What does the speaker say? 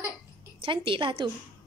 Cantik lah tu.